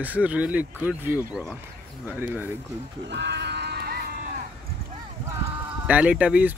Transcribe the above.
This is really good view, bro. Very, very good view. Teletubbies.